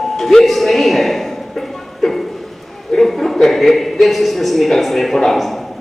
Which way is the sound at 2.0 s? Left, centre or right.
Centre.